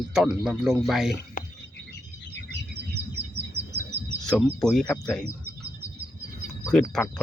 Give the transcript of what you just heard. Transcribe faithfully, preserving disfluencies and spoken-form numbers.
ต้นบำรุงใบ สมปุ๋ยครับใส่ พืชผักผ